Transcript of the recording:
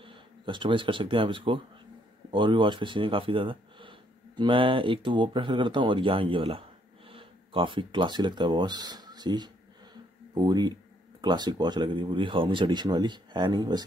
Customise कर सकते हैं आप इसको। और भी वॉच फेसेस हैं काफ़ी ज़्यादा। मैं एक तो वो प्रेफर करता हूँ और यहाँ ये वाला काफ़ी क्लासी लगता है बॉस। सी पूरी क्लासिक वॉच लग रही है, पूरी हर्मिस एडिशन वाली है नहीं वैसे।